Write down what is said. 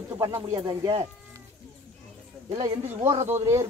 பண்ண முடியாது. அங்கே எல்லாம் எந்திரிச்சு ஓடுற தோதுலேயே.